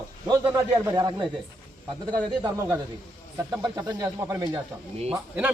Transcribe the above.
రోజు ధర్నా చేయాలి మరి. ఆ రకంగా అయితే పద్ధతి కాదు అది, ధర్మం కాదు అది. చట్టం పని చట్టం చేస్తాం, మా పని మేము చేస్తాం.